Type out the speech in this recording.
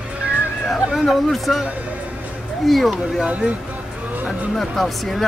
Ya öyle olursa iyi olur yani. Yani bunlar tavsiyeler.